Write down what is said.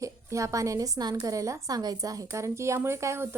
ह्या पाण्याने स्नान करायला सांगायचं आहे. कारण की यामुळे काय होतं?